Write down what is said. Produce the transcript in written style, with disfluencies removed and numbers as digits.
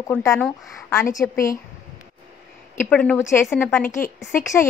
కుంటాను అని చెప్పి ఇప్పుడు నువ్వు చేసిన పనికి శిక్ష.